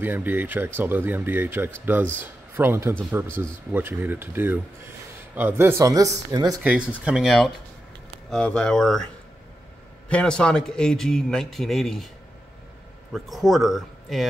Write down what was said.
The MDHX, although the MDHX does, for all intents and purposes, what you need it to do. In this case, is coming out of our Panasonic AG1980 recorder.